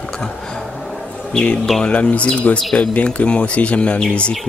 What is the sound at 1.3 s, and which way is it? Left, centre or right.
Speech, left.